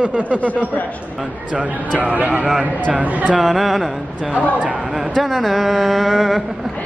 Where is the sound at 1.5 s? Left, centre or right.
Right.